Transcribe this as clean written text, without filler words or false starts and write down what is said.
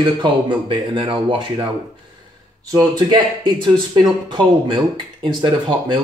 The cold milk bit, and then I'll wash it out. So to get it to spin up cold milk instead of hot milk,